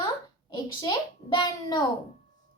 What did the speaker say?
192.